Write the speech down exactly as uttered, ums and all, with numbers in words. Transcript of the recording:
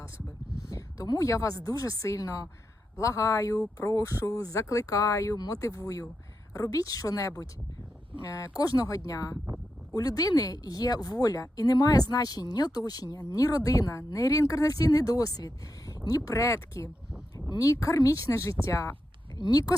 Засоби. Тому я вас дуже сильно благаю, прошу, закликаю, мотивую. Робіть що-небудь е, кожного дня. У людини є воля і немає значення ні оточення, ні родина, ні реінкарнаційний досвід, ні предки, ні кармічне життя, ні.